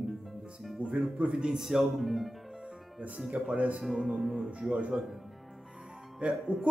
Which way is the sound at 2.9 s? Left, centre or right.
Right.